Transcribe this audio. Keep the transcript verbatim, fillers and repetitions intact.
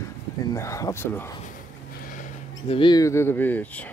In Haapsalu. The view to the beach.